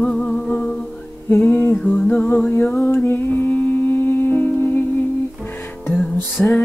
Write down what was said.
囲碁のように。